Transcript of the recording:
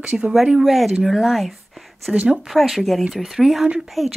You've already read in your life, so there's no pressure getting through 300 pages.